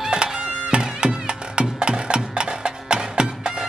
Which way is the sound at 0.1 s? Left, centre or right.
Right.